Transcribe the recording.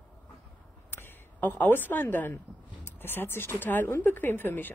Auch Auswandern, das hat sich total unbequem für mich